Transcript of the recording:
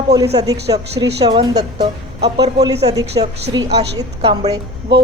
Police अधीक्षक श्री श्रवण दत्त, अपर police अधीक्षक श्री आशित कांबळे व.